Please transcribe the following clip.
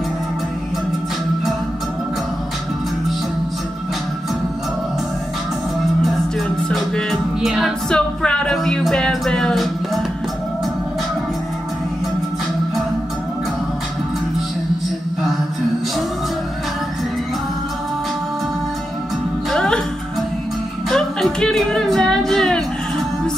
He's doing so good. Yeah. I'm so proud of you, Bam Bam. I can't even imagine. I'm